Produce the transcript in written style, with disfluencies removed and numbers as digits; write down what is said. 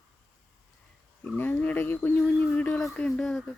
പിന്നെ അതിനിടയ്ക്ക് കുഞ്ഞു കുഞ്ഞു വീടുകളൊക്കെ ഉണ്ട്. അതൊക്കെ.